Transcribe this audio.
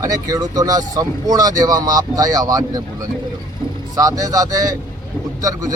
અને ખેડૂતોના સંપૂર્ણ દેવા માફ થાય અવાજને બુલંદ કર્યો. સાથે સાથે ઉત્તર ગુજરાત.